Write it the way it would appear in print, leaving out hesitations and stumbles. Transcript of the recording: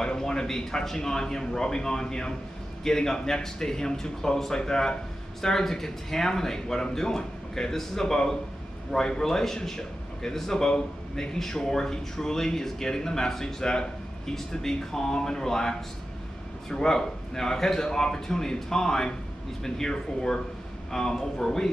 I don't want to be touching on him, rubbing on him, getting up next to him too close like that, starting to contaminate what I'm doing. Okay, this is about right relationship. Okay, this is about making sure he truly is getting the message that he's to be calm and relaxed throughout. Now, I've had the opportunity and time, he's been here for over a week.